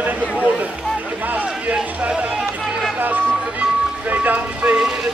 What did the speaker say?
En de grote. Lieke Maas die sluit aan met die vierde plaats goed verdiend. Twee dames, twee heren.